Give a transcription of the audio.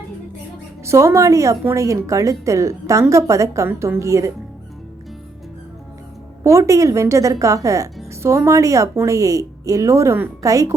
Somalia பூனையின் கழுத்தில் தங்க பதக்கம் தொங்கியது. போட்டியில் வென்றதற்காக சோமாலியா பூனையை எல்லோரும் கை